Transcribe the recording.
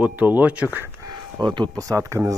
Потолочок. Отут посадка не.